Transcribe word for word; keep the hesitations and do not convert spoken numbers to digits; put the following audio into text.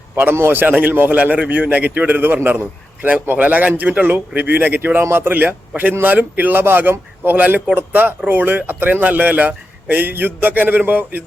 പടം മോശമാണെങ്കിൽ മോഹൻലാലിന് review negative ഇടരുത് പറഞ്ഞിട്ടുണ്ടായിരുന്നു. പക്ഷേ മോഹൻലാൽ ആകെ അഞ്ച് മിനിറ്റ് ഉള്ളൂ, റിവ്യൂ നെഗറ്റീവ് ഇടാൻ മാത്രമില്ല. പക്ഷെ എന്നാലും ഉള്ള ഭാഗം മോഹൻലാലിന് കൊടുത്ത റോള് അത്രയും നല്ലതല്ല. ഈ യുദ്ധമൊക്കെ തന്നെ വരുമ്പോൾ.